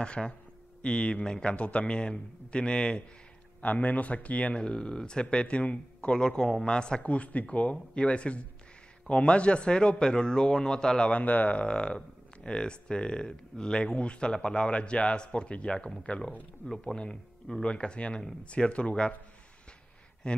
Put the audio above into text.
Ajá. Y me encantó también. Tiene, a menos aquí en el CP, tiene un color como más acústico. Iba a decir como más jazzero, pero luego no a toda la banda le gusta la palabra jazz porque ya como que lo ponen, lo encasillan en cierto lugar.